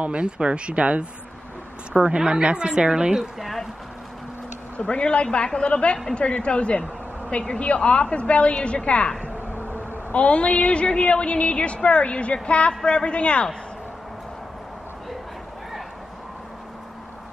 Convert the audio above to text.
Moments where she does spur him Now we're gonna run through the unnecessarily. poops, Dad. So bring your leg back a little bit and turn your toes in. Take your heel off his belly, use your calf. Only use your heel when you need your spur. Use your calf for everything else.